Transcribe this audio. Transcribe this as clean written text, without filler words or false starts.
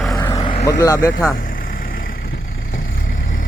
બગલા બેઠા.